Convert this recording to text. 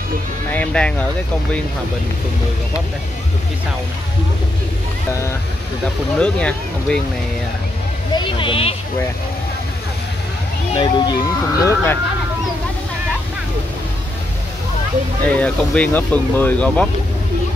Nay em đang ở cái công viên Hòa Bình, phường 10 Gò Vấp đây, phía sau này. Người ta phun nước nha, công viên này Hòa Bình Square. Đây biểu diễn phun nước đây. Đây công viên ở phường 10 Gò Vấp.